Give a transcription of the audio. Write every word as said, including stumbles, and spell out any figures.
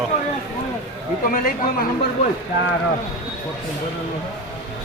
એ તો મેં લખ્યું, એમાં નંબર બોલ. ચાર.